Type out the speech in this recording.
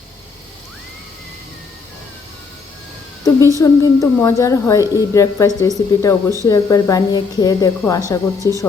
তো ভীষণ কিন্তু মজার হয় এই ব্রেকফাস্ট রেসিপিটা, অবশ্যই একবার বানিয়ে খেয়ে দেখো, আশা করছি।